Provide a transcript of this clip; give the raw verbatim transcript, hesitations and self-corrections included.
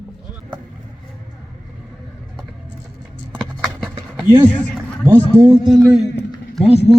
Yes, mass ball തന്നെ, mass.